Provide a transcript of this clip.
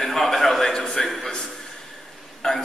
And part of the Harold Angel thing was, and